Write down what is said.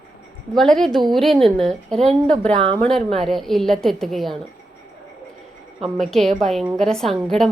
വളരെ ദൂരെ നിന്ന് രണ്ട് ബ്രാഹ്മണന്മാർ ഇല്ലത്തെത്തുകയാണ്. അമ്മയ്ക്ക് ഭയങ്കര സങ്കടം.